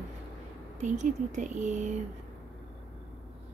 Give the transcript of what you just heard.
Thank you, Tita Eve.